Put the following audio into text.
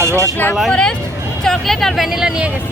Rasmalai, forest, chocolate আর vanilla নিয়ে গেছে।